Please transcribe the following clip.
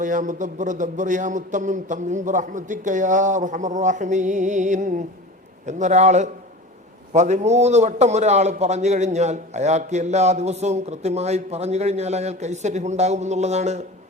യാ മുദബ്ബിർ ദബ്ബിർ യാ മുത്തമ്മിം തമ്മിം ബിറഹ്മതിക യാ അർഹമർ റാഹിമീൻ എന്നൊരാൾ 13 വട്ടം ഒരാൾ പറഞ്ഞു കഴിഞ്ഞാൽ അയാൾക്ക് എല്ലാ ദിവസവും കൃത്യമായി പറഞ്ഞു കഴിഞ്ഞാൽ അയാൾക്ക് ഐശ്വര്യം ഉണ്ടാകുമെന്നുള്ളതാണ്.